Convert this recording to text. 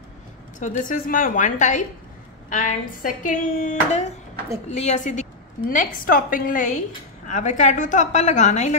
So this is my one type, and second لئی اسیں next topping لئی avocado تاں آپاں لگانا ہی۔